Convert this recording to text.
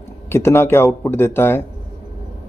कितना क्या आउटपुट देता है।